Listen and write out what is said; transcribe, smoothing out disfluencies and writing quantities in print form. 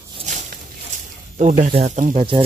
Udah datang baja.